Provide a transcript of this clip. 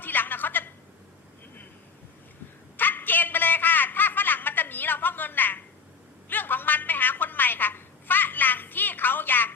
ทีหลังนะเขาจะ ชัดเจนไปเลยค่ะ ถ้าฝรั่งมันจะหนีเราเพราะเงินน่ะ เรื่องของมันไปหาคนใหม่ค่ะ ฝรั่งที่เขาอยาก